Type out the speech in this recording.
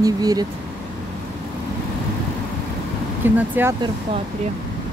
Не верит. Кинотеатр «Патри».